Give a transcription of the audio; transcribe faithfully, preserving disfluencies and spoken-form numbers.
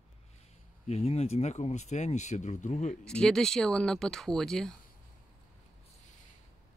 И они на одинаковом расстоянии все друг друга. Следующая он на подходе.